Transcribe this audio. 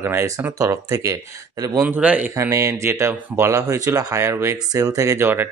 অর্গানাইজেশনের তরফ থেকে। তাহলে বন্ধুরা, এখানে যেটা বলা হয়েছিল, higher wage sell থেকে যে অর্ডার।